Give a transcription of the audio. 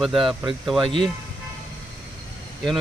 ಹಬ್ಬದ ಪ್ರಯುಕ್ತವಾಗಿ ಏನು.